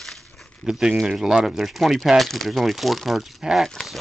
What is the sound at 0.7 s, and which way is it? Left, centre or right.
Speech, centre.